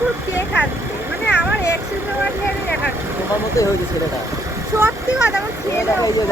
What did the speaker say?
Cake আনতে, মানে আমার এক্সেস দেখাচ্ছে। তোমার মতোই হয়েছে ছেলেটা। সত্যি কথা, আমার ছেলে। দেখো, এই যে।